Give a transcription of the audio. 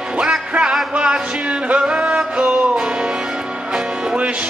When I cried watching her go, wish.